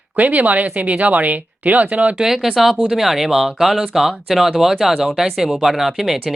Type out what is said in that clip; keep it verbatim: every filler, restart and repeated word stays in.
ကွင်းပြင်မှာလည်းအဆင်ပြေကြပါတယ်။ဒီတော့ကျွန်တော်တွဲကစားဖူးသမျှထဲမှာကာလော့စ်ကကျွန်တော်သဘောကျဆုံးတိုက်စစ်မှူးပါတနာဖြစ်မယ်ထင်။